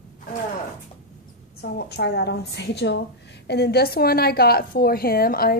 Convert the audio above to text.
So I won't try that on Sagel. And then this one I got for him. I